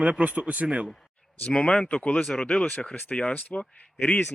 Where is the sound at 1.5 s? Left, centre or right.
Centre.